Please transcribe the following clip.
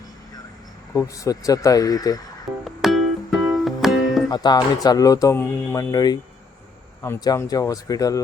खूप स्वच्छता आहे इथे. आता आम्ही चाललो होतो मंडळी आमच्या आमच्या हॉस्पिटलला.